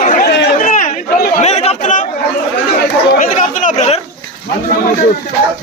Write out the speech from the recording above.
మీద కప్తున్నావు, మీద కప్తున్నావు బ్రదర్.